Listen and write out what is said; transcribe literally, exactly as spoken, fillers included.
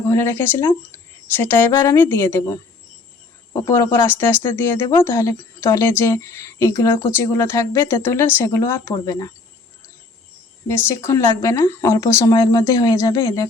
ঘুরে রেখেছিলাম, সেটা এবার আমি দিয়ে দেব। ওপর ওপর আস্তে আস্তে দিয়ে দেব, তাহলে তলে যে এইগুলো কুচিগুলো থাকবে তেঁতুলের, সেগুলো আর পড়বে না। বেশিক্ষণ লাগবে না, অল্প সময়ের মধ্যে হয়ে যাবে।